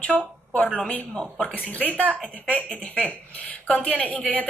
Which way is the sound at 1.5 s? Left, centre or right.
Left.